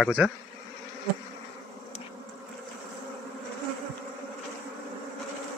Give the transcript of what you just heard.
आएको छ।